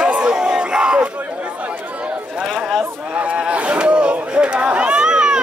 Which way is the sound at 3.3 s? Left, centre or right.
Right.